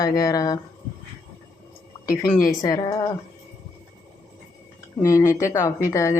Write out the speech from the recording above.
తాగారా? టిఫిన్ చేశారా? నేనైతే కాఫీ తాగాను.